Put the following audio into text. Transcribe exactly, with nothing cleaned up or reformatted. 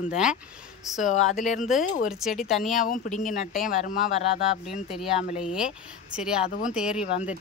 இருந்தேன். ஸோ அதிலேருந்து ஒரு செடி தனியாகவும் பிடுங்கி நட்டேன், வருமா வராதா அப்படின்னு தெரியாமலேயே. சரி, அதுவும் தேறி வந்துட்டு.